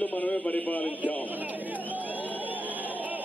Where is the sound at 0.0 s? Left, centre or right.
Left.